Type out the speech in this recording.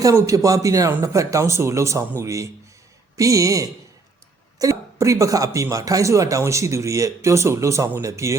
ခတ်မှုဖြစ်ပွားပြီးတဲ့နောက်နှစ်ဖက်တောင်းဆိုလှုပ်ဆောင်မှုတွေပြီးရင်အဲ့ပဋိပက္ခအပြီးမှာထိုင်းအစိုးရတာဝန်ရှိသူတွေရဲ့ပြောဆိုလှုပ်ဆောင်မှုနဲ့ပြည်တွင်း